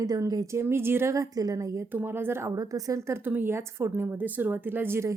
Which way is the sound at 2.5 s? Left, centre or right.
Right.